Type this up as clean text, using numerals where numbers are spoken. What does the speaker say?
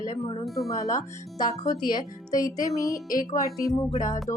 म्हणून तुम्हाला दाखवतीये. तर इथे मी 1 वाटी मूग डाळ, 2